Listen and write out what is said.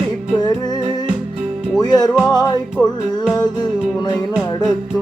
பெறு, உயர்வாய் கொள்ளது உனை நடத்தும்.